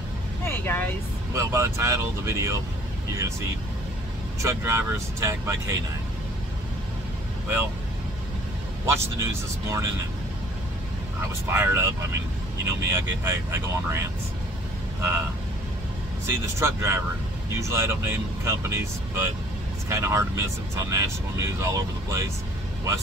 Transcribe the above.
Hey guys. Well, by the title of the video, you're going to see truck drivers attacked by K-9. Well, watched the news this morning and I was fired up. I mean, you know me, I go on rants. See this truck driver. Usually I don't name companies, but it's kind of hard to miss. It's on national news all over the place.